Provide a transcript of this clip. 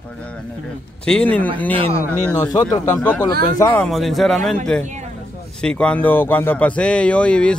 Sí, ni nosotros tampoco lo pensábamos, sinceramente. Sí, cuando pasé yo y vi